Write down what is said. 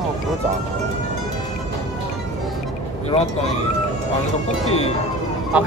그러지 않아. 일어났더니 안에서 쿠키.